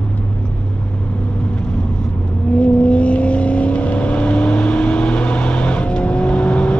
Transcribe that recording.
(no speech)